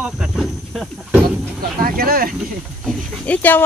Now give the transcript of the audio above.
Ít cho.